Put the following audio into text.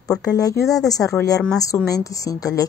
Porque le ayuda a desarrollar más su mente y su intelecto.